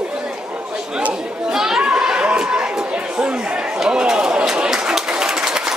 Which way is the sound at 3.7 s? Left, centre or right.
Centre.